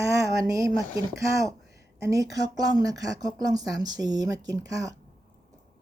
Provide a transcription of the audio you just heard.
วันนี้มากินข้าว อันนี้ข้าวกล้องนะคะข้าวกล้องสามสีมากินข้าว